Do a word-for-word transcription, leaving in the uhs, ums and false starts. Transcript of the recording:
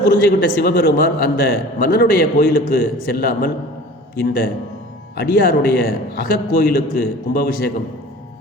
புரிஞ்சுக்கிட்ட சிவபெருமான் அந்த மன்னனுடைய கோயிலுக்கு செல்லாமல் இந்த அடியாருடைய அகக்கோயிலுக்கு கும்பாபிஷேகம்.